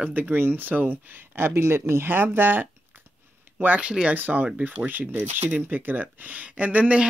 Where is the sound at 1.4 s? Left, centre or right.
Right.